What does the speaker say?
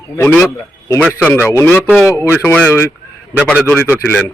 উনিও উমেশ চন্দ্র, উনিও তো ওই সময় ওই ব্যাপারে জড়িত ছিলেন।